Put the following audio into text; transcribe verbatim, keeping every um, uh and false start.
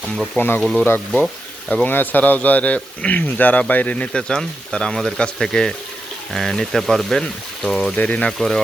আমরা পোনাগুলো রাখবো। এবং এছাড়াও যারা যারা বাইরে নিতে চান তারা আমাদের কাছ থেকে নিতে পারবেন। তো দেরি না করে।